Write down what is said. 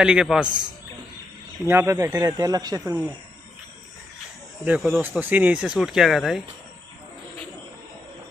अली के पास यहाँ पे बैठे रहते हैं लक्ष्य फिल्म में। देखो दोस्तों, सीन यहीं से शूट किया गया था ये।